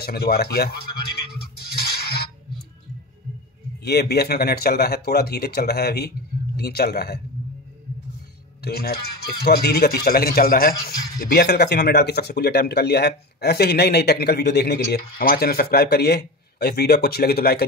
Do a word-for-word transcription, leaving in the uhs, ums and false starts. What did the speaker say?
हमने दोबारा किया। ये B S N L का नेट चल रहा है, थोड़ा धीरे चल रहा है अभी, लेकिन चल रहा है। तो ये नेट थोड़ा धीरे गति चल रहा है, लेकिन चल रहा है। ये B S N L का सिम हमने डाल के सक्सेसफुली अटेम्प्ट कर लिया है। ऐसे ही नई नई टेक्निकल वीडियो देखने के लिए हमारा चैनल सब्सक्राइब करिए और इस वीडियो को अच्छी लगी तो लाइक करिए।